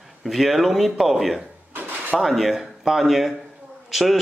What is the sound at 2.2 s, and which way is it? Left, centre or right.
Speech, centre.